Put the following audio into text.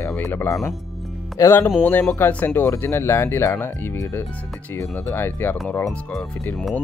Available ആണ്. ഏതാണ്ട് 3.75 cent original ലാൻഡിലാണ് ഈ വീട് സ്ഥിതി ചെയ്യുന്നത്. 1600ഓളം സ്ക്വയർ ഫീറ്റിൽ 3.